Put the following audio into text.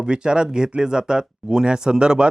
विचारात घेतले जातात गुन्ह्यासंदर्भात.